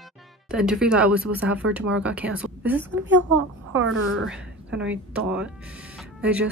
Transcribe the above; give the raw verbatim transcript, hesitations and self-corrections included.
The interview that I was supposed to have for tomorrow got canceled. This is gonna be a lot harder than I thought. I just